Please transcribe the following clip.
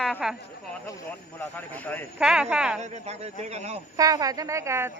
ค่ะ ค่ะ ค่ะ เดินทางไปเจอกันเนาะ ค่ะ ค่ะ จังใดก็